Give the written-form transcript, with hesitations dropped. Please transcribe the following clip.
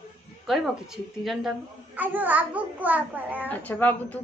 କହିବ କିଛି ଦି ଜଣ ଯାକ? ଆଗ ବାବୁ କୁହା କର। ଆଚ୍ଛା ବାବୁ, ତୁ।